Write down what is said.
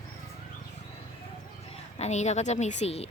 อันนี้เราก็จะมีสี